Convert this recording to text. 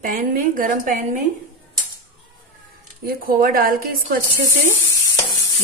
Pan में, गरम pan में ये खोआ डाल के इसको अच्छे से।